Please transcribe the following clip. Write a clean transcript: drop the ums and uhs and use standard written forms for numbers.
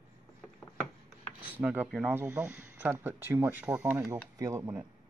Snug up your nozzle. Don't try to put too much torque on it. You'll feel it when it